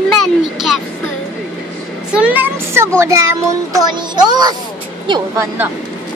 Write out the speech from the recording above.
Menni kell föl. Szóval nem szabad elmondani azt! Jól van, na.